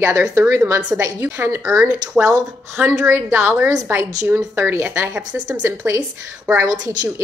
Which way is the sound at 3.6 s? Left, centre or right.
Right.